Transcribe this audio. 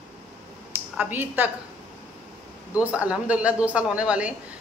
अभी तक 2 साल, अल्हम्दुलिल्लाह 2 साल होने वाले हैं।